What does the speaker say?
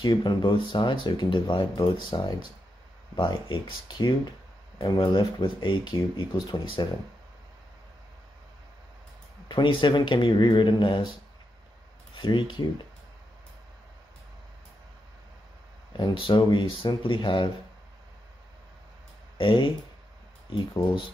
Cubed on both sides, so we can divide both sides by x cubed, and we're left with a cubed equals 27. 27 can be rewritten as 3 cubed, and so we simply have a equals